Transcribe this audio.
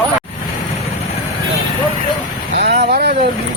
வராது.